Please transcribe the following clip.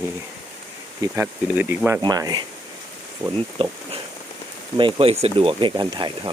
ที่พักอื่นๆอีกมากมาย ฝนตก ไม่ค่อยสะดวกในการถ่ายทำ